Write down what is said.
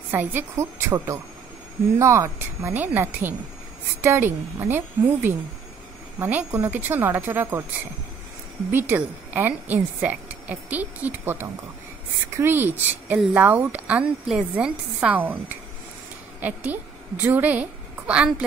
সাইজে খুব ছোট। নট মানে নাথিং। স্টারিং মানে মুভিং, মানে কোনো কিছু নড়াচড়া করছে। Beetle an insect, একটি কীট পতঙ্গ। Screech, a loud unpleasant sound, একটি জোরে খুব।